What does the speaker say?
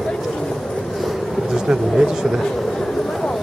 Это же надо уметь еще, да?